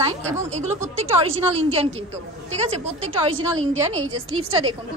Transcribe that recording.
এবং এগুলো প্রত্যেকটা অরিজিনাল ইন্ডিয়ান কিন্তু, ঠিক আছে, প্রত্যেকটা অরিজিনাল ইন্ডিয়ান। এই যে স্লিভসটা দেখুন।